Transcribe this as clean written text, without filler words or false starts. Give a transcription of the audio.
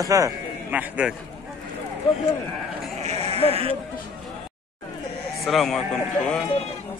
خير، مرحبا. السلام عليكم اخوان.